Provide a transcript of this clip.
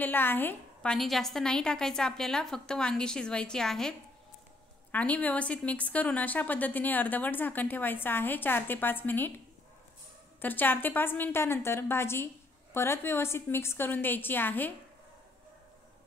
आहे. पाणी जास्त नाही टाकायचं आपल्याला, फक्त वांगी शिजवायची आहेत. आणि व्यवस्थित मिक्स करून अशा पद्धतीने अर्धवट झाकण ठेवायचं आहे 4 ते 5 मिनिट. तर 4 ते 5 मिनिटानंतर भाजी परत व्यवस्थित मिक्स करून द्यायची आहे.